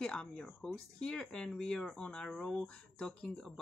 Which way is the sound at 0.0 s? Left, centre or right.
Centre.